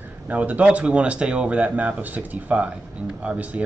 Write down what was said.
Now with adults, we want to stay over that MAP of 65, and obviously